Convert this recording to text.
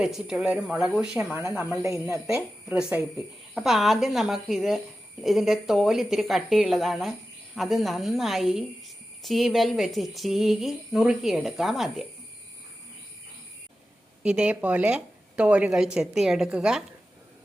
വെച്ചിട്ടുള്ളൊരു മുളകൂഷ്യമാണ് നമ്മളുടെ ഇന്നത്തെ റെസിപ്പി. അപ്പോൾ ആദ്യം നമുക്കിതിന്റെ തോലിത്തിരി കട്ടിയുള്ളതാണ്. അത് നന്നായി ചീവൽ വെച്ച് ചീകി നുറുക്കിയെടുക്കാം ആദ്യം. ഇതേപോലെ തോലുകൾ ചെത്തിയെടുക്കുക.